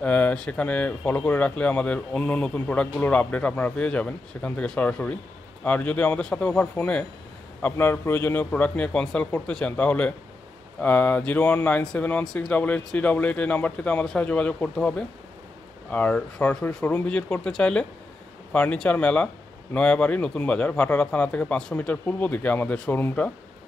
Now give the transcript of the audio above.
সেখানে ফলো করে রাখলে আমাদের অন্য নতুন প্রোডাক্টগুলোর আপডেট আপনারা পেয়ে যাবেন সেখান থেকে সরাসরি। আর যদি আমাদের সাথে ওভার ফোনে আপনার প্রয়োজনীয় প্রোডাক্ট নিয়ে কনসাল্ট করতে চান, তাহলে 01971688388 এই নাম্বারটিতে আমাদের সাথে যোগাযোগ করতে হবে। আর সরাসরি শোরুম ভিজিট করতে চাইলে ফার্নিচার মেলা, নয়াবাড়ি, নতুন বাজার, ভাটারা থানা থেকে 500 মিটার পূর্ব দিকে আমাদের শোরুমটা।